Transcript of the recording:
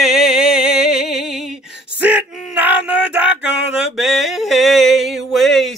Sitting on the dock of the bay, wasting.